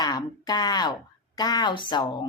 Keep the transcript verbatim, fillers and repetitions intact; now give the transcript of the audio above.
ามเก้า เก้าสอง